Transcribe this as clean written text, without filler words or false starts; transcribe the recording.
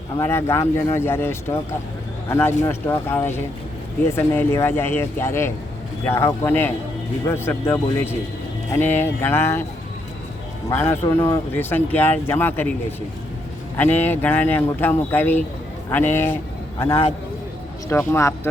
અમારા ગામજનો જ્યારે સ્ટોક, અનાજનો સ્ટોક આવે છે તે સમયે લેવા જાય છે ત્યારે ગ્રાહકોને બીભત્સ શબ્દ બોલે છે અને ઘણા માણસોનો રેશન કાર્ડ જમા કરી લે છે અને ઘણાને અંગૂઠા મુકાવી અને અનાજ સ્ટોકમાં આપતો.